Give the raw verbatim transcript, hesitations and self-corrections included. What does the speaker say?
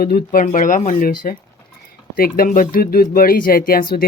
દૂધ પણ બળવા માંડ્યું છે, તો એકદમ બધું જ દૂધ બળી જાય ત્યાં સુધી.